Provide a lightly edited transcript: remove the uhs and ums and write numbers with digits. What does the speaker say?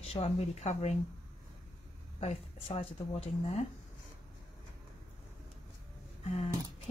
Sure I'm really covering both sides of the wadding there. And